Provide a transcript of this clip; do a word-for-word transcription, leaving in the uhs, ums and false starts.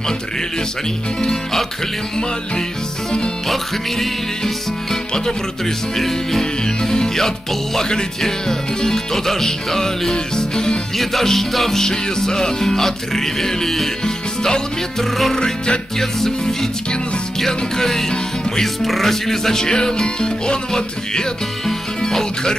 Смотрелись они, оклемались, похмелились, потом протрезвели и отплакали те, кто дождались, не дождавшиеся отревели. Стал метро рыть отец Витькин с Генкой. Мы спросили, зачем, он в ответ: